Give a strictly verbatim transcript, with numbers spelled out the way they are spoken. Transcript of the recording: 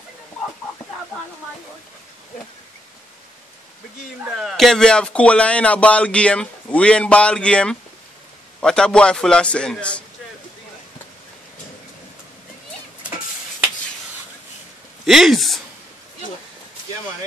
Kevin have cola in a ball game, Wayne ball game. What a boy full of sense. Ease. Yeah, man.